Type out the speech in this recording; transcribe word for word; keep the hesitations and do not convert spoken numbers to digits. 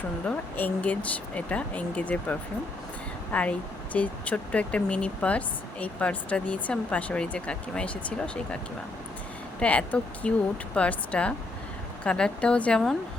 সুন্দর। এঙ্গেজ, এটা এঙ্গেজের পারফিউম। আর এই যে ছোট্ট একটা মিনি পার্স, এই পার্সটা দিয়েছে আমার পাশের বাড়ির যে কাকিমা এসেছিলো সেই কাকিমা। এটা এত কিউট পার্সটা, কালারটাও যেমন।